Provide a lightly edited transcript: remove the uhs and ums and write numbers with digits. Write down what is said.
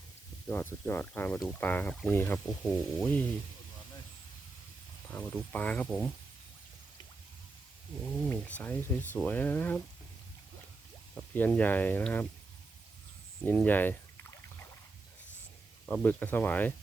สุดยอดสุดยอดพามาดูปลาครับนี่ครับโอ้โห พามาดูปลาครับผม นี่ไซส์สวยๆนะครับ ตะเพียนใหญ่นะครับ นิลใหญ่ ปลาบึกกระสวาย